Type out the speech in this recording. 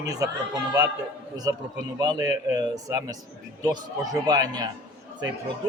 Мені запропонували саме до споживання цей продукт.